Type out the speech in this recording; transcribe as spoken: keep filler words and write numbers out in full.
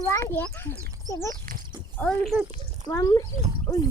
Var ya. Evet. Oldu.